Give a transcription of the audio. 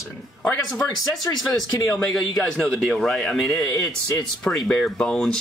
Alright guys, so for accessories for this Kenny Omega, you guys know the deal, right? I mean, it's pretty bare bones.